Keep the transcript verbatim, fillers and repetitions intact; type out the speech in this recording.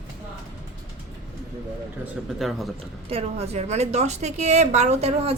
এটা হচ্ছে আপনার তেরো হাজার টাকা। তেরো হাজার, মানে দশ থেকে বারো তেরো হাজার।